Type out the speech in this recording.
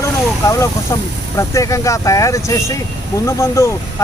కవుల కోసం ప్రత్యేకంగా తయారు చేసి ముందు ముందు.